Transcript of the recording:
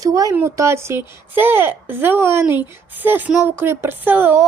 Слайм мутації, це зелений, це Snow Creeper, це Леон.